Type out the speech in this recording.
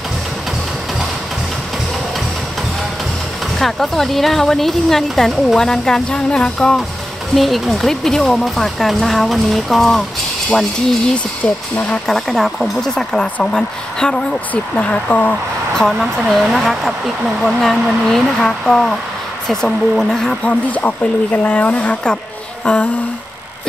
ค่ะก็สวัสดีนะคะ วันนี้ทีมงานอีแตนอู่อนันต์การช่างนะคะ ก็มีอีกหนึ่งคลิปวิดีโอมาฝากกันนะคะ วันนี้ก็วันที่ 27 นะคะ กรกฎาคมพุทธศักราช 2560 นะคะ ก็ขอนำเสนอนะคะกับอีกหนึ่งผลงานวันนี้นะคะ ก็เสร็จสมบูรณ์นะคะ พร้อมที่จะออกไปลุยกันแล้วนะคะ กับ